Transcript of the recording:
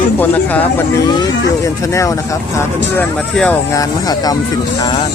ทุกคนนะครับวันนี้ TON Channel นะครับพาเพื่อนๆมาเที่ยวงานมหกรรมสินค้า